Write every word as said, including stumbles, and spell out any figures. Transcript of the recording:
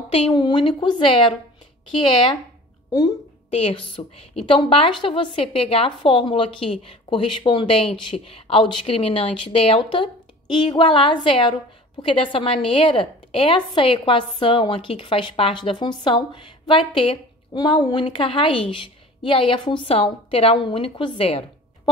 Tem um único zero, que é um terço. Então, basta você pegar a fórmula aqui correspondente ao discriminante delta e igualar a zero, porque dessa maneira, essa equação aqui que faz parte da função vai ter uma única raiz, e aí a função terá um único zero.